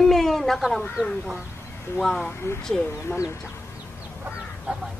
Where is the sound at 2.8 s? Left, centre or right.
Left.